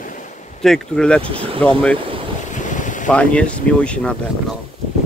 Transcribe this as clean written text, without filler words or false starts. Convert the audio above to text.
Ty, który leczysz chromych, Panie, zmiłuj się nade mną.